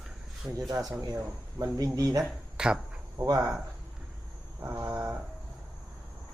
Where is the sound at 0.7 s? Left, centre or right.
Right.